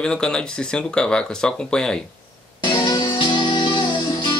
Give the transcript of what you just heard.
No canal de Cicinho do Cavaco, é só acompanhar aí.